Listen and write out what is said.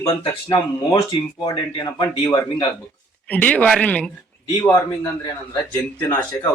ಬಂದ ತಕ್ಷಣ most important ಏನಪ್ಪಾ, ಡಿವಾರ್ಮಿಂಗ್ ಆಗ್ಬೇಕು. D warming. Deworming ಅಂದ್ರೆ ಏನಂದ್ರ ಜಂತುನಾಶಕ.